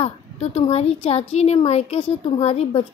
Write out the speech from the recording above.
तो तुम्हारी चाची ने मायके से तुम्हारी।